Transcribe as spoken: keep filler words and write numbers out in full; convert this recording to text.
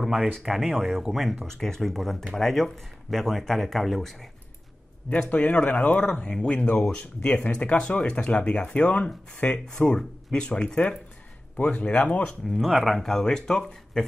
De escaneo de documentos, que es lo importante para ello. Voy a conectar el cable U S B. Ya estoy en el ordenador, en Windows diez en este caso. Esta es la aplicación C Z U R Visualizer. Pues le damos, no he arrancado esto.